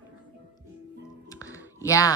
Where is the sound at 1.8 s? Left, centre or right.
Centre.